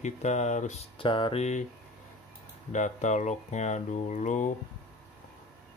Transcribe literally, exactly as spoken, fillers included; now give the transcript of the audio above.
Kita harus cari data lognya dulu.